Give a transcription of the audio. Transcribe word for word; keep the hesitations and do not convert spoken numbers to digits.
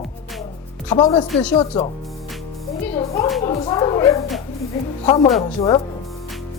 가발로 했을 때 쉬웠죠? 언니 저 사람 사람 머리 사람 머리가 더 쉬워요?